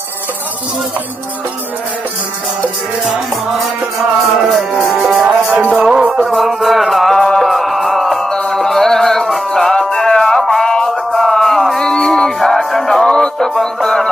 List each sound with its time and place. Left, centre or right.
4.2 s music: centre
5.2 s music: right
6.1 s music: centre
11.9 s music: centre
12.4 s music: centre
13.1 s music: centre